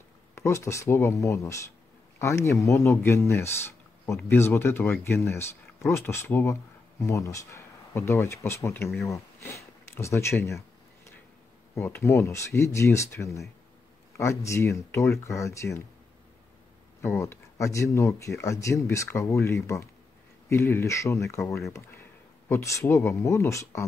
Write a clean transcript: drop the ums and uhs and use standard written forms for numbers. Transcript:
Просто слово «монос», а не «моногенес». Вот без вот этого «генез». Просто слово «монос». Вот давайте посмотрим его значение. Вот, монос – единственный, один, только один. Вот, одинокий, один без кого-либо или лишенный кого-либо. Вот слово «монос»,